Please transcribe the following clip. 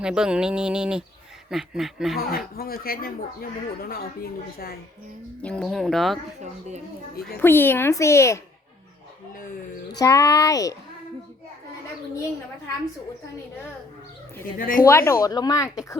ให้เบิ่งนี่นี่นี่นี่น่ะน่ะน่ะ ห้องเออแคทยังบ่ฮู้ดอกเนาะเอาผู้หญิงหรือผู้ชาย ยังบ่ฮู้ดอก 2 เดือน อีก ผู้หญิงสิ เลย ใช่ ได้ผู้หญิงนะมาถามสูตรทางนี้เด้อ เห็นอะไร ผัวโดดลงมากแต่